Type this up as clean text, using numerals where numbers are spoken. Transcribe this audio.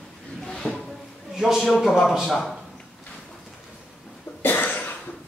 Jo sé el que va passar.